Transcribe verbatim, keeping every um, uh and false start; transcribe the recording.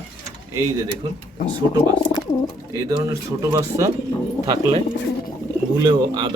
এই যে দেখুন ছোট বাচ্চা, এই ধরনের ছোট বাচ্চা থাকলে ভুলেও আদা।